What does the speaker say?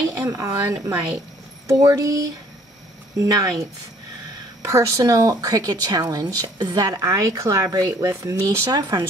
I am on my 49th personal Cricut challenge that I collaborate with Meesha from